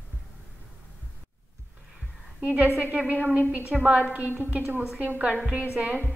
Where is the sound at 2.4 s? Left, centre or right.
Right.